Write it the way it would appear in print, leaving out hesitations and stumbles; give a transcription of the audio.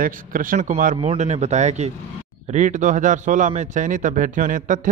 अध्यक्ष कृष्ण कुमार मूंड ने बताया कि रीट 2016 में चयनित अभ्यर्थियों ने तथ्य